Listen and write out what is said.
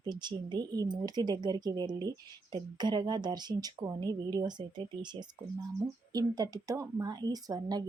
అనిపించింది. ఈ మూర్తి దగ్గరికి వెళ్ళి దగ్గరగా దర్శించుకొని వీడియోస్ అయితే తీసేసుకున్నాము. ఇంతటితో మా ఈ స్వర్ణగిరి.